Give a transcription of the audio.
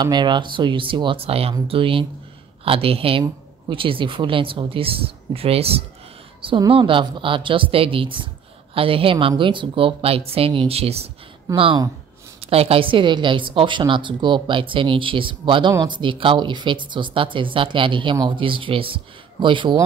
Camera so you see what I am doing at the hem, which is the full length of this dress. So now that I've adjusted it at the hem, I'm going to go up by 10 inches. Now, like I said earlier, it's optional to go up by 10 inches, but I don't want the cowl effect to start exactly at the hem of this dress. But if you want